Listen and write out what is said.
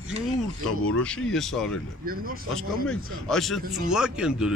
Ժողովուրդն է որոշել, ես արել եմ։ Հասկանում եք, այսինքն ծուղակ են դրել։